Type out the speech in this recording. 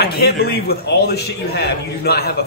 I can't believe with all the shit you have, you do not have a